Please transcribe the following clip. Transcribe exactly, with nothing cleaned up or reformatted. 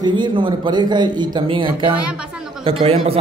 Escribir número de pareja y también acá. Los que vayan pasando. Los que vayan pasando.